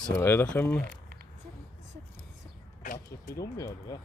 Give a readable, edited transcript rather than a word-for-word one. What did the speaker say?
So, da können wir. Glaubst du, das wird um mich, oder?